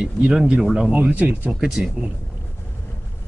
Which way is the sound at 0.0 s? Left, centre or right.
Centre.